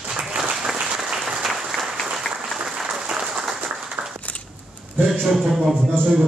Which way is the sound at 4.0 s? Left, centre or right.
Right.